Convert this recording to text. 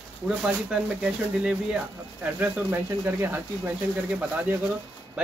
पूरे पाकिस्तान में cash on delivery है। एड्रेस और मेंशन करके हर चीज़ मेंशन करके बता दिया करो।